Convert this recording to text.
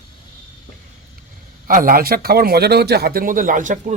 আর লাল শাক খাওয়ার মজাটা হচ্ছে হাতের মধ্যে লাল শাক পুরো।